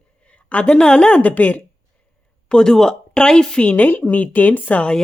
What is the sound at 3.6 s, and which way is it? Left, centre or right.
A woman's voice, left.